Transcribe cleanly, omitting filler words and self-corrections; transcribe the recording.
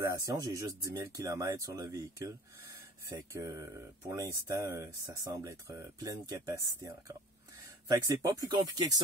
J'ai juste 10 000 km sur le véhicule. Fait que pour l'instant, ça semble être pleine capacité encore. Fait que c'est pas plus compliqué que ça.